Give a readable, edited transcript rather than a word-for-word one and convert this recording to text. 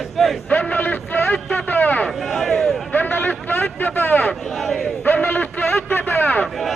జర్నలిస్టుల ఐక్యత, జర్నలిస్టుల ఐక్యత, జర్నలిస్టుల ఐక్యత.